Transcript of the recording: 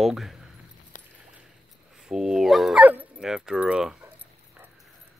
For after.